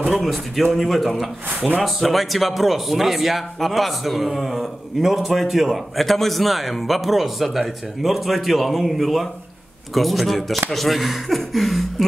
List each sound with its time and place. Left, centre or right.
0.1 s speech: centre